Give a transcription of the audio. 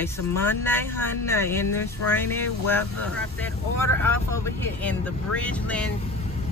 Some money, honey, in this rainy weather. Drop that order off over here in the Bridgeland.